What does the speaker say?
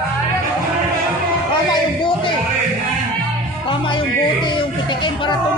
Tama yung bote. Tama yung bote, yung pitikin para.